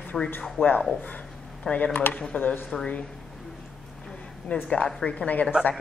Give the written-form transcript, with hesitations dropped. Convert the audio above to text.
Through 12. Can I get a motion for those three? Ms. Godfrey, can I get a second?